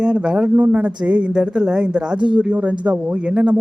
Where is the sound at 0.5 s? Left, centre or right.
Right.